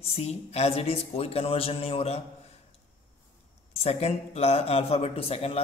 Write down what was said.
C as it is, कोई conversion नहीं हो रहा। Second alphabet to second.